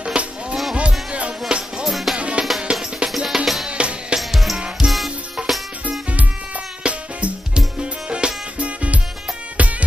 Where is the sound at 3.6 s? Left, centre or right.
Right.